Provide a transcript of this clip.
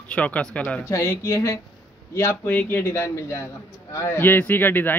चौकस कलर है। अच्छा एक ये है, ये आपको एक ये डिज़ाइन मिल जाएगा। ये इसी का डिज़ाइन।